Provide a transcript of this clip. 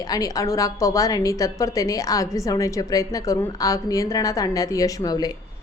आणि अनुराग पवार यांनी तत्परतेने आग विझवण्याचे प्रयत्न करून आग नियंत्रणात आणण्यात यश मिळवले.